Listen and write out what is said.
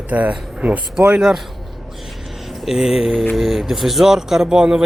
Это, ну, спойлер, і дифузор карбоновий.